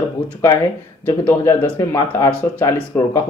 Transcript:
हो चुका है, जबकि 2010 में मात्र 840 करोड़ का।